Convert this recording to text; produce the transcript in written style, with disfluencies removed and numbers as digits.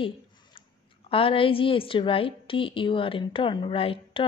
RIGHT right, TURN turn, right turn.